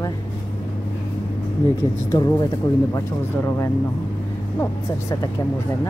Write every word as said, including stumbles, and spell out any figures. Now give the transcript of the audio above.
Яке здорове, такої не бачила здоровенного. Ну, це все таке можна і в